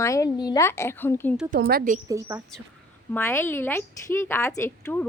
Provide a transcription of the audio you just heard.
মায়ের লীলা এখন কিন্তু তোমরা দেখতেই পাচ্ছ। মায়ের লীলায় ঠিক আজ একটু।